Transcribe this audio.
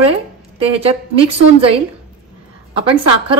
ते ह्याच्यात मिक्स होऊन जाईल. आपण साखर.